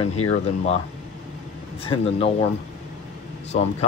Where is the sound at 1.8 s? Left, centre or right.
Centre.